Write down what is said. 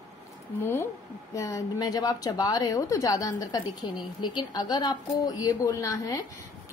मुंह में जब आप चबा रहे हो तो ज्यादा अंदर का दिखे नहीं। लेकिन अगर आपको ये बोलना है।